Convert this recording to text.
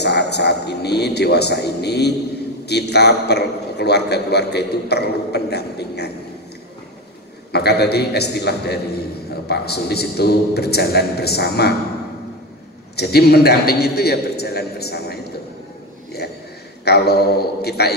Saat-saat ini, dewasa ini, kita keluarga-keluarga itu perlu pendampingan. Maka tadi istilah dari Pak Sulis itu berjalan bersama. Jadi mendampingi itu ya berjalan bersama itu. Ya. Kalau kita